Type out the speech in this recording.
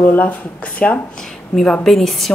La fucsia mi va benissimo.